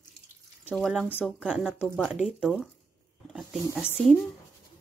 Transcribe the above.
So, walang suka na tuba dito. Ating asin.